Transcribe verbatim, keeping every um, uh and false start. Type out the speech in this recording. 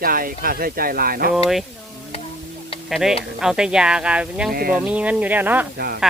จ่ายค่าใช้จ่ายหลายเนาะ โดย ก็เลยเอาแต่ยาก็ยังสิบ่มีเงินอยู่แล้วเนาะ จ้า